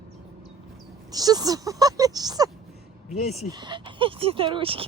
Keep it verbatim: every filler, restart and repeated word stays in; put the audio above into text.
Ты что, свалишься? Viens ici. Иди на ручки.